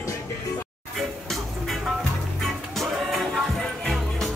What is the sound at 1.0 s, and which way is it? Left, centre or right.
Music, centre.